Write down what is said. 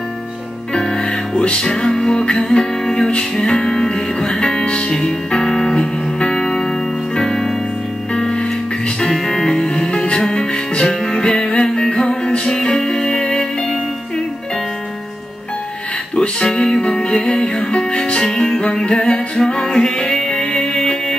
我想我更有权利关心你，可惜你已走进别人空气。多希望也有星光的踪影。